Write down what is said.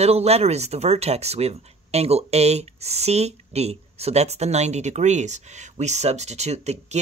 Middle letter is the vertex. We have angle ACD, so that's the 90 degrees. We substitute the